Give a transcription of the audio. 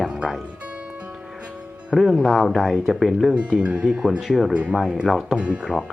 อย่างไร เรื่องราวใดจะเป็นเรื่องจริงที่ควรเชื่อหรือไม่เราต้องวิเคราะห์